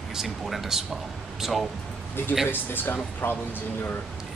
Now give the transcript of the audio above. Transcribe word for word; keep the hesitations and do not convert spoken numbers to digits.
Is important as well. So Did you face this kind of problems in your?